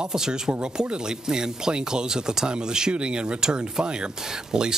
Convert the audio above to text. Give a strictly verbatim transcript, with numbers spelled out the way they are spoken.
Officers were reportedly in plain clothes at the time of the shooting and returned fire. Police.